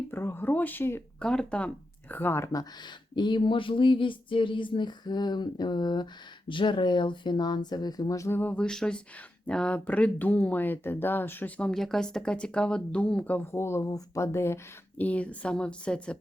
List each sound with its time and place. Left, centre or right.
0.1 s speech: left
1.2 s speech: centre; by 2.6 s left
3.2 s speech: left
6.5 s speech: left
8.2 s speech: left
8.5 s speech: centre
11.7 s speech: centre
13.5 s speech: left
14.9 s speech: centre